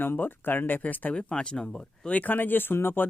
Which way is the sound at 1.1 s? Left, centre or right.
Centre.